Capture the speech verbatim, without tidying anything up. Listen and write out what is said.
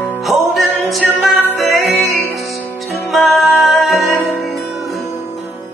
Holding to my face, to my view.